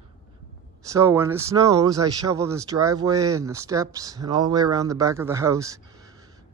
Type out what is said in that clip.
So when it snows, I shovel this driveway and the steps and all the way around the back of the house.